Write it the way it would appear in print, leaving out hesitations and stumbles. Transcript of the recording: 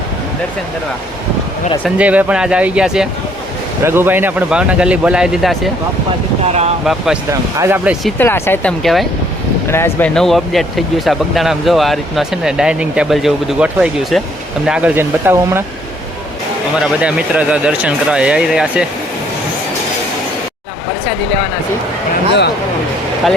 દર્શન કરવા. અમારા સંજયભાઈ પણ આજ આવી ગયા છે. રઘુભાઈને પણ ભાવનગર બોલાવી દીધા છે. બાપા સીતારામ. બાપા સીતારામ. આજ આપણે શીતળા સાતમ કહેવાય અને આજ ભાઈ નવું અપડેટ થઈ ગયું છે. આ બગદાણામાં જો આ રીતના છે ને ડાઇનિંગ ટેબલ જેવું બધું ગોઠવાઈ ગયું છે. તમને આગળ જઈને બતાવું હમણાં. અમારા બધા મિત્ર તો દર્શન કરવા આવી રહ્યા છે. પ્રસાદી લેવાના છે. પણ આમ જો ખાલી.